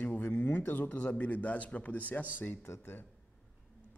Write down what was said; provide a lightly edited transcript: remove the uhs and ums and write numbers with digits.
Desenvolver muitas outras habilidades para poder ser aceita até.